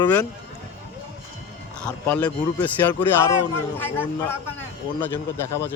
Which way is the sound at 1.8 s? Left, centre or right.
Centre.